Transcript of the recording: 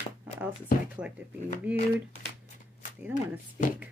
How else is my collective being viewed? They don't want to speak.